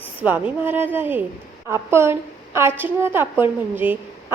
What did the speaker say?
स्वामी महाराज आहेत. आपण आचरणात आपण म्हणजे.